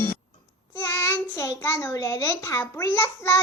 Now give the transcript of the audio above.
짠! 제가 노래를 다 불렀어요.